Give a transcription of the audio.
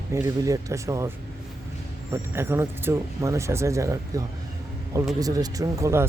নিরিবিলি একটা শহর, বাট এখনও কিছু মানুষ আছে যারা অল্প কিছু রেস্টুরেন্ট খোলা।